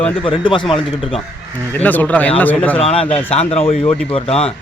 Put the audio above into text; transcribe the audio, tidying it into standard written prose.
வந்து இப்போ 2 மாதம் அலைஞ்சிக்கிட்டு இருக்கோம். என்ன சொல்கிறாங்க? என்ன சொல்கிறாங்கன்னா, அந்த சாயந்தரம் போய் ஓட்டி போட்டோம்.